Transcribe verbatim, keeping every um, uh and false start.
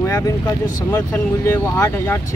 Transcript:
Soybean का जो समर्थन मूल्य है वो आठ हज़ार।